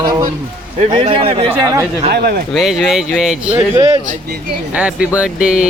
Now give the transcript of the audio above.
Veg, veg, veg. Happy birthday.